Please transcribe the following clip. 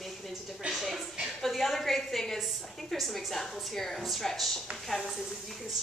Make it into different shapes. But the other great thing is, I think there's some examples here of stretch of canvases, is you can